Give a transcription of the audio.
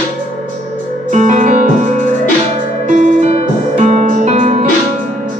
(no speech)